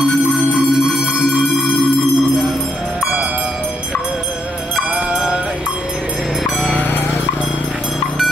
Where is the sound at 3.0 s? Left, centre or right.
Right.